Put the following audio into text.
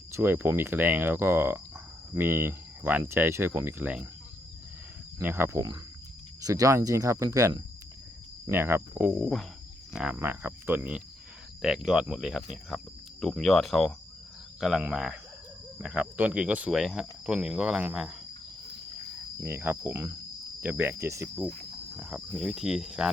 ช่วยผมอีกแรงแล้วก็ มีหวานใจช่วยผมอีกแรง เนี่ยครับผม สุดยอดจริงๆครับเพื่อนๆ เนี่ยครับโอ้ยงามมากครับต้นนี้ แตกยอดหมดเลยครับเนี่ยครับตุ่มยอดเขา กำลังมานะครับ ต้นอื่นก็สวยฮะต้นอื่นก็กำลังมา นี่ครับผมจะแบก70ลูกนะครับ มีวิธีการ